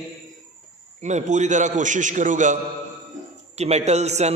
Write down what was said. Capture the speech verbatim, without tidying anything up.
मैं पूरी तरह कोशिश करूँगा कि मेटल्स एंड।